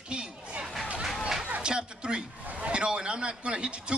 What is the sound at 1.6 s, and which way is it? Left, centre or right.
Music, right.